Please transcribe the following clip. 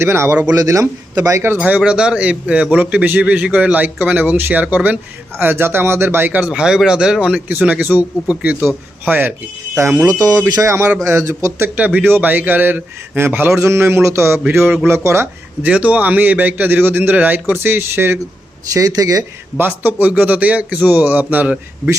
দিবেন, আবারও বলে দিলাম। তো বাইকার্স ভাই ব্রাদার, এই ব্লগটি বেশি বেশি করে লাইক করবেন এবং শেয়ার করবেন, যাতে আমাদের বাইকার্স ভাই ব্রাদার অনেক কিছু না কিছু উপকৃত হয় আর কি। তা মূলত বিষয় আমার প্রত্যেকটা ভিডিও বাইকারের ভালোর জন্যই মূলত ভিডিওগুলো করা। যেহেতু আমি এই বাইকটা দীর্ঘদিন ধরে রাইড করছি, সেই থেকে বাস্তব অভিজ্ঞতা থেকে কিছু আপনার বিষয়।